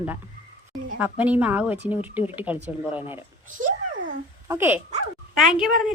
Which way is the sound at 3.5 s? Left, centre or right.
Right.